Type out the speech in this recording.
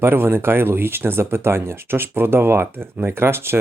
Тепер виникає логічне запитання: що ж продавати? Найкраще